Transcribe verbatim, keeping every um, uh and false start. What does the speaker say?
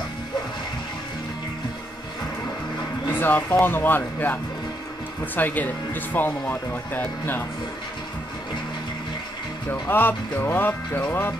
Is uh, fall in the water, yeah. That's how you get it. You just fall in the water like that. No. Go up, go up, go up.